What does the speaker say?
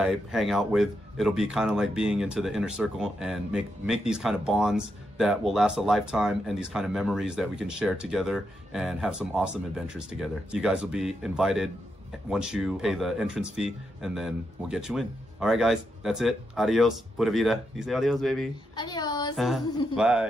I hang out with. It'll be kind of like being into the inner circle and make these kind of bonds that will last a lifetime and these kind of memories that we can share together and have some awesome adventures together. You guys will be invited once you pay the entrance fee, and then we'll get you in. All right, guys, that's it. Adios. Pura vida. You say adios, baby. Adios. Bye.